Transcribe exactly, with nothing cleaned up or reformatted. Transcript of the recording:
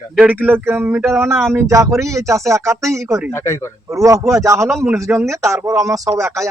দেড় কিলোমিটার মানে আমি যা করি এই চাষে একাতেই করি। একাই করেন? রুয়া ফুয়া যা হলো মুনিশ জন দিয়ে, তারপর আমার সব একাই।